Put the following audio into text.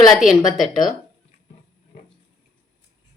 1988.